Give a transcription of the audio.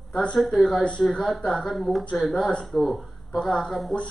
Tâsitê kâ-isiyihkâtahkan môcênâsito, pakahkam.